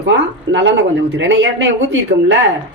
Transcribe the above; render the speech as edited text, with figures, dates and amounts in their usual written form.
நல்லெண்ணெய் கொஞ்சம் ஊற்றிடுவோம். ஏன்னா ஏற்கனவே ஊற்றிருக்கோம்ல.